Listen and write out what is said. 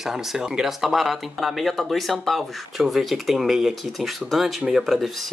No céu. O ingresso tá barato, hein? Na meia tá 2 centavos. Deixa eu ver o que que tem meia aqui. Tem estudante, meia pra deficiente.